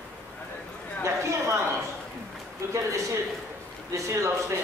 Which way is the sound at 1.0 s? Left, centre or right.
Right.